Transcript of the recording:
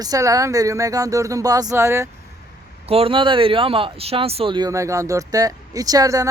Görsel alarm veriyor. Megane 4'ün bazıları korna da veriyor ama şans oluyor Megane 4'te. İçeriden.